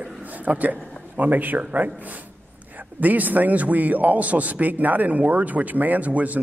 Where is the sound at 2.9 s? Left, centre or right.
Right.